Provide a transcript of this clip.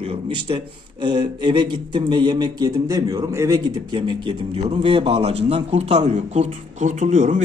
İşte eve gittim ve yemek yedim demiyorum. Eve gidip yemek yedim diyorum. V bağlacından kurtuluyorum.